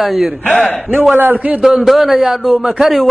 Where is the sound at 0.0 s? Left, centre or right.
Centre.